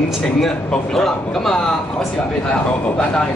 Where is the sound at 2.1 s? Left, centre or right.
Left.